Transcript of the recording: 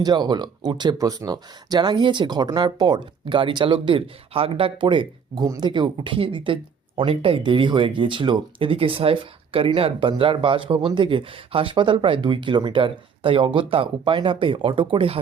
যাওয়া হলো, উঠছে প্রশ্ন। জানা গিয়েছে, ঘটনার পর গাড়ি চালকদের হাঁকডাক পড়ে ঘুম থেকে উঠিয়ে দিতে অনেকটাই দেরি হয়ে গিয়েছিল। এদিকে সাইফ করিনার বান্দ্রার বাসভবন থেকে হাসপাতাল প্রায় 2 কিলোমিটার। তাই অগত্যা উপায় না পেয়ে অটো করে।